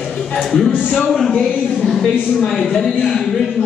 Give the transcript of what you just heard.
You were so engaged in facing my identity, you didn't.